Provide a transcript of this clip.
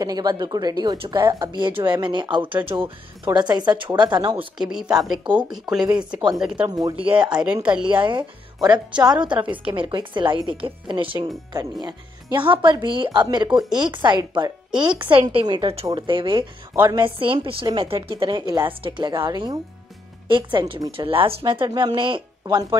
करने के बाद बिल्कुल रेडी हो चुका है। अब ये जो है मैंने आउटर जो थोड़ा सा हिस्सा छोड़ा था ना, उसके भी फैब्रिक को खुले हुए हिस्से को अंदर की तरफ मोड़ लिया है, आयरन कर लिया है और अब चारों तरफ इसके मेरे को एक सिलाई देके फिनिशिंग करनी है। यहाँ पर भी अब मेरे को एक साइड पर 1 सेंटीमीटर छोड़ते हुए और मैं सेम पिछले मेथड की तरह इलास्टिक लगा रही हूँ, 1 centimetre. Last method में हमने 1.